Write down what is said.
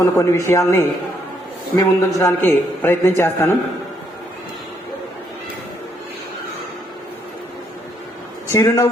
కొన్ని విషయాల్ని మీ ముందుంచడానికి ప్రయత్నం చేస్తాను. చిరునవ్వు.